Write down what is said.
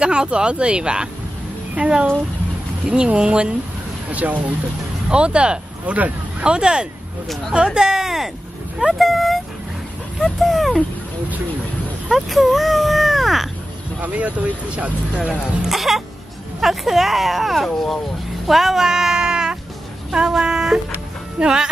刚好走到这里吧。Hello，给你闻闻。我叫欧登。欧登。欧登。欧登。欧登。欧登。欧登。好可爱啊！旁边又多一只小只的了。好可爱哦！叫娃娃。娃娃。娃娃。干嘛？